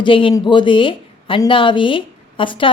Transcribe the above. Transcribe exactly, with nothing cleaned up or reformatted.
பூஜையின் போது அண்ணாவி அஷ்டா.